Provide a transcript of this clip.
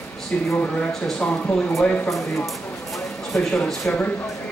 See the orbiter access arm pulling away from the Space Shuttle Discovery.